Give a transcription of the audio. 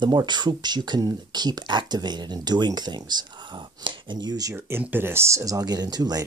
The more troops you can keep activated and doing things, and use your impetus, as I'll get into later.